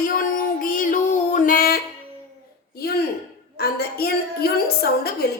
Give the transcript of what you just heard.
யுன்கிலூன Yun, அந்த Yun சவுண்டை வெளி.